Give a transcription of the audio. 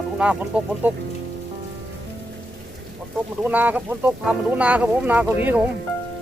ดูนาฝนตกฝนตก ฝนตกมาดูนาครับฝนตกพามาดูนาครับผมนาเกาหลีครับผม